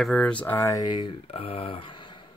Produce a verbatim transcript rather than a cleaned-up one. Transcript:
I uh,